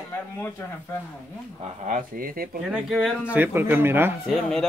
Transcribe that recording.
Comer muchos enfermos uno. Ajá, sí, porque Tiene que ver una Sí, porque mira. Sí, mira.